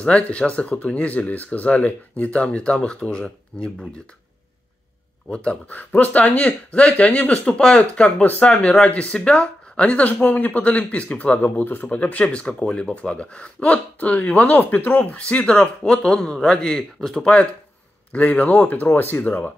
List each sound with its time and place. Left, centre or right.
0.0 s speech: centre
5.3 s speech: centre; by 11.9 s left
11.9 s speech: left
18.1 s speech: left